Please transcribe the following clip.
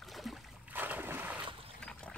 (no speech)